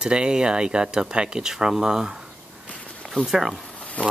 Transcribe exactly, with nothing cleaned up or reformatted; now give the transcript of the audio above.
Today I got a package from uh, from Ferrum.